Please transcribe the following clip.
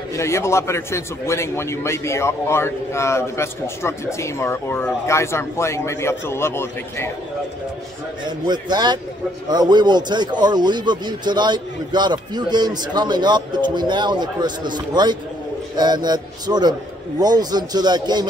You have a lot better chance of winning when you maybe aren't the best constructed team or guys aren't playing maybe up to the level that they can. And with that, we will take our leave of you tonight. We've got a few games coming up between now and the Christmas break, and that sort of rolls into that game.